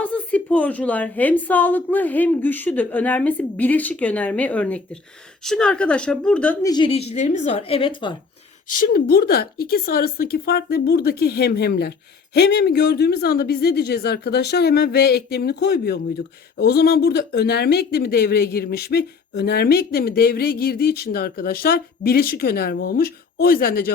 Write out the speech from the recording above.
Sporcular hem sağlıklı hem güçlüdür önermesi bileşik önermeye örnektir. Şimdi arkadaşlar burada niceleyicilerimiz var. Evet var. Şimdi burada ikisi arasındaki fark ne? Buradaki hem hemler. Hem hemi gördüğümüz anda biz ne diyeceğiz arkadaşlar? Hemen V eklemini koymuyor muyduk? O zaman burada önerme eklemi devreye girmiş mi? Önerme eklemi devreye girdiği için de arkadaşlar bileşik önerme olmuş. O yüzden de cevap